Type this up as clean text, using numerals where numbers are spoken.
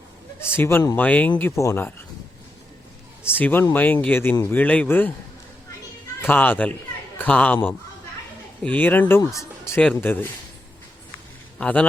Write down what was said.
சிவன் மயங்கி போனார். சிவன் மயங்கியதின் விளைவு காதல், காமம் இரண்டும் சேர்ந்தது. அதனால்.